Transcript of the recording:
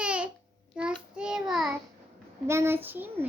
Lastiği var. Ben açayım mı?